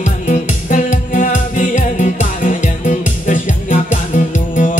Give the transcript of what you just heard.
Man, kalangabiyan tayan, na siyang kano.